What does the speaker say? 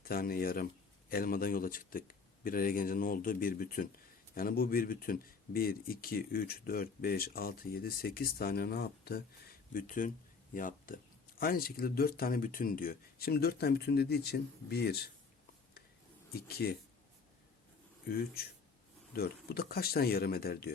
Tane yarım. Elmadan yola çıktık. Bir araya gelince ne oldu? Bir bütün. Yani bu bir bütün. 1, 2, 3, 4, 5, 6, 7, 8 tane ne yaptı? Bütün yaptı. Aynı şekilde 4 tane bütün diyor. Şimdi 4 tane bütün dediği için 1, 2, 3, 4. Bu da kaç tane yarım eder diyor.